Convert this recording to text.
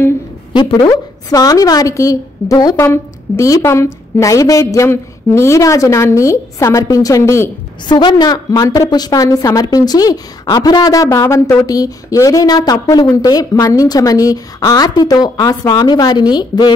ఇప్పుడు స్వామివారికి ధూపం, దీపం, నైవేద్యం, నీరాజనాన్ని సమర్పించండి. సువర్ణ మంత్రపుష్పాన్ని సమర్పించి అపరాధ భావంతో ఏదైనా తప్పులు ఉంటే మన్నించమని ఆర్తితో ఆ స్వామివారిని.